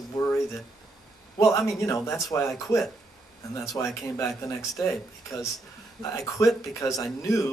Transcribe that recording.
Worry that, well, I mean, you know, that's why I quit. And that's why I came back the next day, because I quit because I knew.